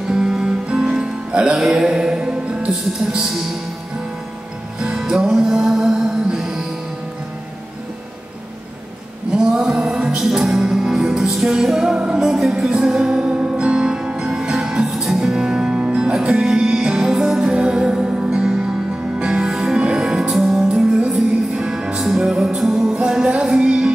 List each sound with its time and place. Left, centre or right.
0.1 s music: centre
2.7 s speech: centre
4.7 s music: centre
9.3 s music: centre
12.0 s music: centre
13.0 s music: centre
20.3 s music: centre
23.6 s music: centre